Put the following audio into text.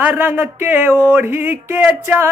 रंग के ओढ़ी के।